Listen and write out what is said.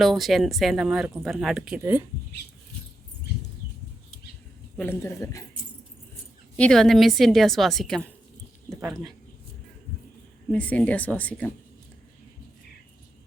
சேர்ந்த மாதிரி இருக்கும் பாருங்கள். அடுக்கு இது விழுந்துருது. இது வந்து மிஸ் இந்தியா சுவாசிக்கம். இது பாருங்கள், மிஸ் இந்தியா சுவாசிக்கம்.